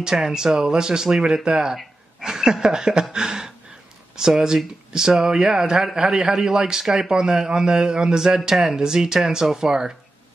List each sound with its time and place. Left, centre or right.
0.0 s a man's voice: centre